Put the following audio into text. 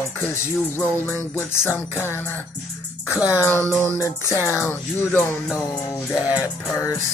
'Cause you rolling with some kind of clown on the town. You don't know that person.